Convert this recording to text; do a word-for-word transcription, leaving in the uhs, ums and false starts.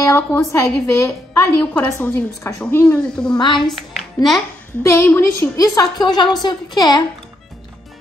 Ela consegue ver ali o coraçãozinho dos cachorrinhos e tudo mais, né? Bem bonitinho. Isso aqui eu já não sei o que que é.